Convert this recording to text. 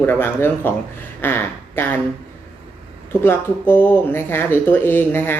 ระวังเรื่องของ การ ทุกล็อกทุกโกงนะคะ หรือตัวเองนะคะ